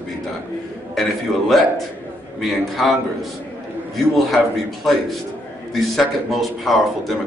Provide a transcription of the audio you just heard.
Be done. And if you elect me in Congress, you will have replaced the second most powerful Democrat.